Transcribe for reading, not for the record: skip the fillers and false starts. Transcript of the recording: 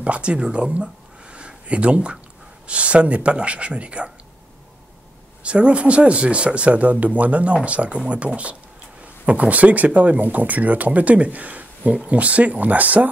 Partie de l'homme, et donc ça n'est pas de la recherche médicale. C'est la loi française, ça date de moins d'un an, ça, comme réponse. Donc on sait que c'est pas vrai, mais on continue à être embêté, mais on sait, on a ça.